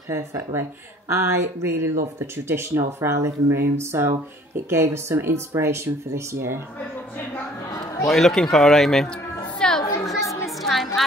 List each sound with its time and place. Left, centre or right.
0.1 s speech: right
8.1 s speech: centre
9.6 s chatter: centre
10.4 s a sound: centre